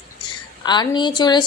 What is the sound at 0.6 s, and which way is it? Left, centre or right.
Speech, centre.